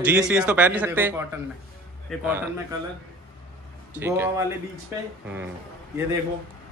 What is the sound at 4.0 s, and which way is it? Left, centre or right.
Speech, centre.